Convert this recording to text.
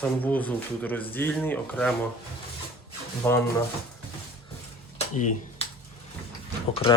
Санвузол тут роздільний, окремо ванна і окремо.